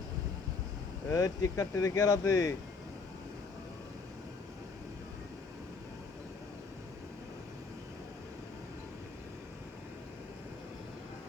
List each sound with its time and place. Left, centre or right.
1.1 s speech: left